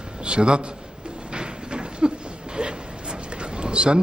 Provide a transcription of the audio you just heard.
Sedat. Sen